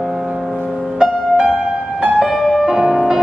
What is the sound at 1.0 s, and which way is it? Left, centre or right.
Music, centre.